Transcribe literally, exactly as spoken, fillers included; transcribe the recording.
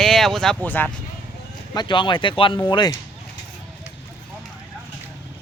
แล้วผู้สาวปูสัตว์ มาจองไว้แต่ก่อนหมู่เลย